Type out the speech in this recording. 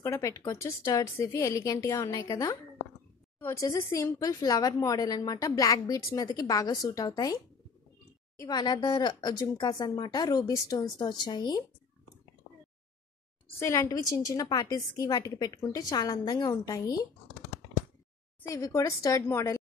కూడా పెట్టుకోవచ్చు. స్టర్డ్స్ ఇవి ఎలిగెంట్గా ఉన్నాయి కదా. ఇవి వచ్చేసి simple flower model అనమాట. బ్లాక్ బీడ్స్ మీదకి బాగా సూట్ అవుతాయి. ఇవి అనదర్ జుమ్కాస్ అనమాట, రూబీ స్టోన్స్తో వచ్చాయి. సో ఇలాంటివి చిన్న చిన్న పార్టీస్కి వాటికి పెట్టుకుంటే చాలా అందంగా ఉంటాయి. సో ఇవి కూడా స్టర్డ్ మోడల్.